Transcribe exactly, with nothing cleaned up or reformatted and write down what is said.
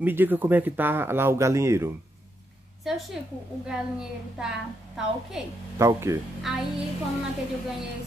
Me diga como é que tá lá o galinheiro. Seu Chico, o galinheiro tá, tá ok. Tá o quê? Aí, como naquele eu ganhei.